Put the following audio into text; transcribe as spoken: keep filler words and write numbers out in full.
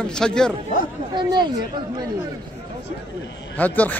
مسير. ثمانية ثمانية. هذا.